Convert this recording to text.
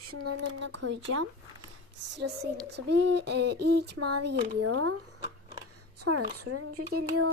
Şunların önüne koyacağım. Sırasıyla tabii ilk mavi geliyor. Sonra turuncu geliyor.